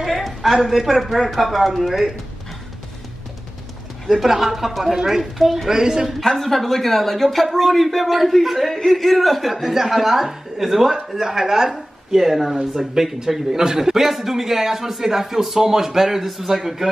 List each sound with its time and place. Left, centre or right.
0.0 s a woman's voice: centre
4.1 s speech: centre
5.2 s a man's voice: centre
5.7 s a woman's voice: centre
6.3 s a man's voice: centre
11.1 s speech: centre
12.2 s a man's voice: centre
13.9 s speech: centre